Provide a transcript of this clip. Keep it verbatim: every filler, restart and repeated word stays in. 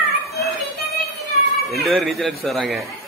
ரெண்டு பேரும் நீச்சல் அடிச்சு வராங்க.